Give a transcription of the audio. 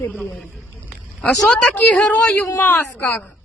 А що такі герої в масках?